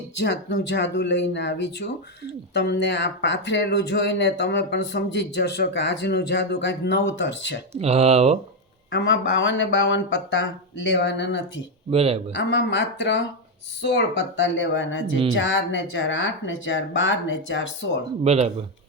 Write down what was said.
જાતનું જાદુ લઈને આવી છું. તમને આ પાથરેલું જોઈને તમે પણ સમજી જ જશો કે આજનું જાદુ કાંઈક નવતર છે. હા હો. આમાં 52 ને 52 પત્તા લેવાના નથી. આમાં માત્ર 16 પત્તા લેવાના છે. 4 ને 4 8 ને 4 12 ને 4 16. બરાબર.